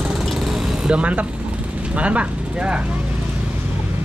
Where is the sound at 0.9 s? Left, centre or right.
Right.